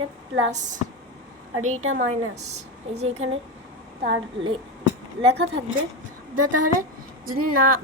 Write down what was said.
Plus আর এইটা minus. এই যে এখানে তার লেখা থাকবে। তাহলে যদি না।